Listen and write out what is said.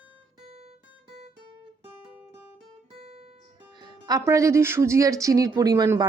আপনারা যদি সুজি আর চিনির পরিমাণ